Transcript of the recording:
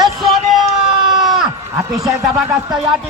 सोन्या, अतिशय जबरदस्त या.